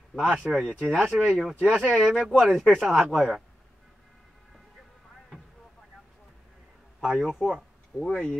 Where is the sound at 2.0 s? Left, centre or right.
Centre.